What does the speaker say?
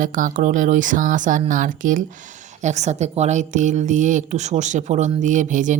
কাঁকরোলের ওই শাঁস আর নারকেল একসাথে কড়াই তেল দিয়ে একটু সর্ষে ফোড়ন দিয়ে ভেজে।